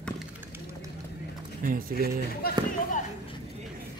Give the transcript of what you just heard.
Sudah ya.